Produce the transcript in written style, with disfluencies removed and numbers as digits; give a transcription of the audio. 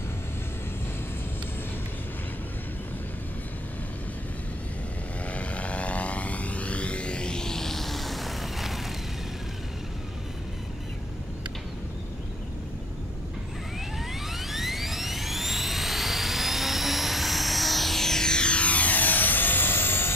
(no speech)